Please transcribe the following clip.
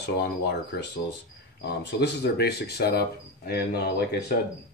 Also on the water crystals. So this is their basic setup, and like I said,